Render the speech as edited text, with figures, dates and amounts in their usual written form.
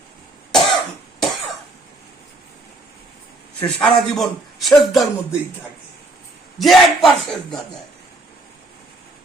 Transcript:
সে সারা জীবন সেজদার মধ্যেই থাকে, যে একবার সেজদা দেয়।